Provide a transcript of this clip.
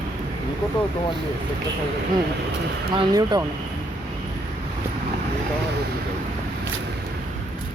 Eco তো তোমার ইয়ে সেক্টর 5। মানে নিউ টাউন। নিউ টাউনের ওদিকে যাবে।